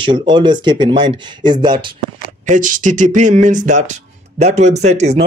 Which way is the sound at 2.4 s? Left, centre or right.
Right.